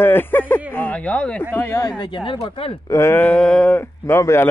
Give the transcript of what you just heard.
Allá está, ya le llené el guacal. No, hombre, ya le